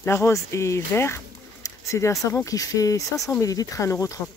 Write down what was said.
La rose et vert. C'est un savon qui fait 500 ml, 1,39 €.